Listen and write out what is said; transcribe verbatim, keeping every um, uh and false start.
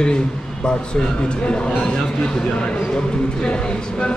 Very bad, so you eat with your hands. You have to eat with your hands. You have to eat with your hands.